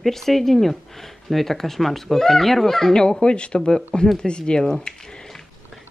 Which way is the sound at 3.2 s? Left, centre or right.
Left.